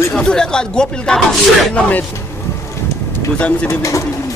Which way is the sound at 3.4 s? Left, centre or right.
Centre.